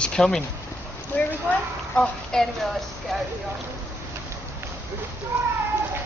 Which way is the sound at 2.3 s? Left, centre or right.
Centre.